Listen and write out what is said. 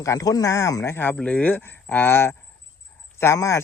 การทนน้ำนะครับ หรือ สามารถ